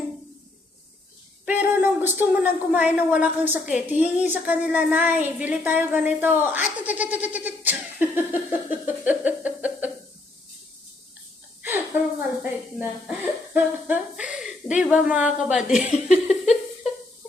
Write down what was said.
Pero nung gusto mo nang kumain na wala kang sakit, hihingi sa kanila, "Nay, bili tayo ganito." Ah, Parang na. Di ba, mga kabady?